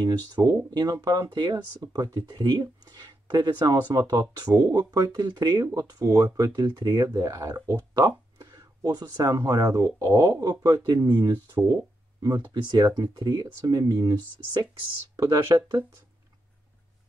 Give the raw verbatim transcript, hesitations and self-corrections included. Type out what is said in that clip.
Minus två inom parentes upphöjt till tre. Det är detsamma som att ta två upphöjt till tre och två upphöjt till tre, det är åtta. Och så sen har jag då a upphöjt till minus två multiplicerat med tre som är minus sex på det här sättet.